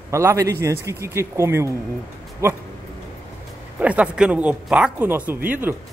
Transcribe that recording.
Mas lava ele antes que come o... Parece que tá ficando opaco o nosso vidro.